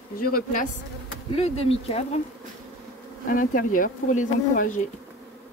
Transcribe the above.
Je replace le demi-cadre à l'intérieur pour les encourager.